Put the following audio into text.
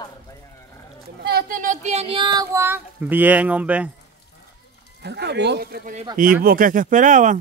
Este no tiene agua. Bien, hombre. Se acabó. ¿Y vos qué esperabas?